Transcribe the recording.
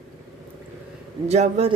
ஜவ்வரிசி.